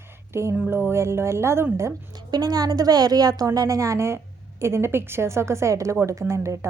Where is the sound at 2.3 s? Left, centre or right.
Right.